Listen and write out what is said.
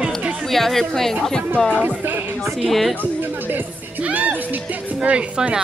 We out here playing kickball. You see it. Very fun out.